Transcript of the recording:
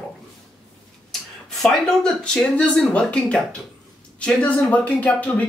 Problem. Find out the changes in working capital. Changes in working capital we